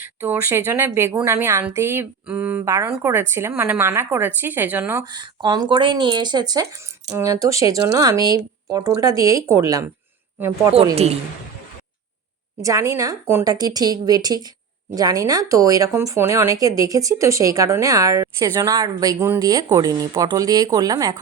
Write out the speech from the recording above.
তো সেই জন্য বেগুন আমি আনতেই বারণ করেছিলাম, মানে মানা করেছি, সেই জন্য কম করেই নিয়ে এসেছে। তো সেজন্য আমি এই পটলটা দিয়েই করলাম, পটলি। জানি না কোনটা কি ঠিক বেঠিক জানি না, তো এরকম ফোনে অনেকে দেখেছি, তো সেই কারণে আর সেজন্য আর বেগুন দিয়ে করিনি, পটল দিয়েই করলাম। এখন।